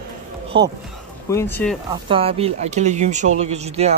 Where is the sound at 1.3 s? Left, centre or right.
Centre.